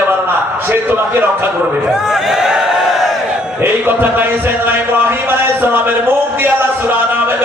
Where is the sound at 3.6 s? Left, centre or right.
Right.